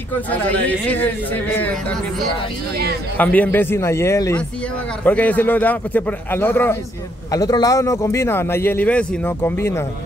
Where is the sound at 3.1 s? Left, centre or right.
Centre.